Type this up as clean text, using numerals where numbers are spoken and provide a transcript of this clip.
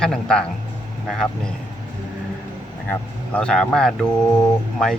ชันต่างๆนะครับนี่ นะครับเราสามารถดูไม